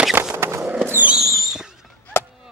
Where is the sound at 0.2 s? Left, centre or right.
Right.